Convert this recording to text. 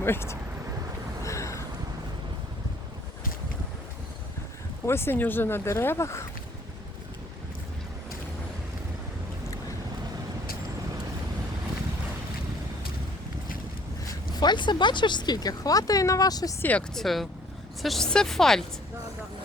Осінь уже на деревах. Фальца бачиш скільки? Хватає на вашу секцію. Це ж все фальц.